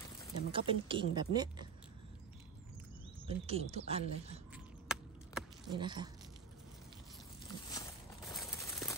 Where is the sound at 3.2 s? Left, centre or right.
Centre.